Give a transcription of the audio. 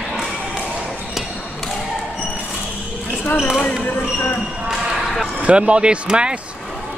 Just now that one you didn't turn. Turn body smash.